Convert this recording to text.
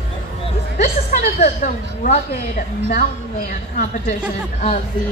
This is kind of the rugged mountain man competition of the